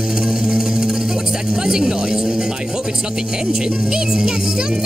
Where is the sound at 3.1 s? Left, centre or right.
Right.